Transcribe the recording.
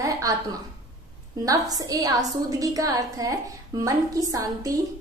है आत्मा। नफ्स ए आसूदगी का अर्थ है मन की शांति।